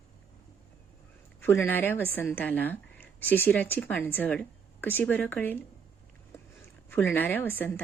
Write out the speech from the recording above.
फुलणाऱ्या वसंताला शिशिराची पानझड कशी बरं कळेल? फुलणाऱ्या वसंताला.